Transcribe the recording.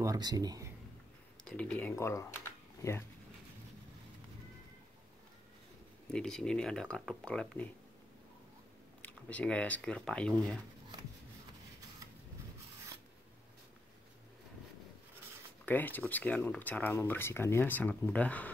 Keluar ke sini. Jadi di engkol ya. Ini di sini nih ada katup klep nih. Apa sih kayak sekir payung ya. Oke, cukup sekian untuk cara membersihkannya, sangat mudah.